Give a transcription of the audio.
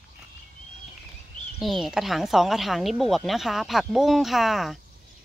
นี่กระถางสองกระถางนี้บวบนะคะ ผักบุ้งค่ะ